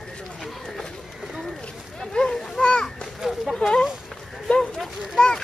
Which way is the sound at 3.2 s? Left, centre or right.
Centre.